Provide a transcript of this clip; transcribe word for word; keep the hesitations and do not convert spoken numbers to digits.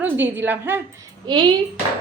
দিয়ে দিলাম। হ্যাঁ, এই।